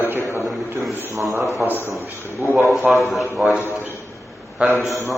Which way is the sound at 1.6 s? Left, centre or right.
Right.